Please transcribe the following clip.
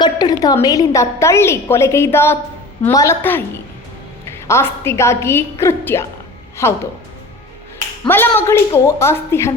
ಕಟ್ಟಡದ ಮೇಲಿಂದ ತಳ್ಳಿ ಕೊಲೆಗೈದ ಮಲತಾಯಿ, ಆಸ್ತಿಗಾಗಿ ಕೃತ್ಯ. ಹೌದು, ಮಲಮಗಳಿಗೂ ಆಸ್ತಿ.